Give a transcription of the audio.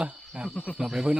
ครับ เราไปเพิ่ง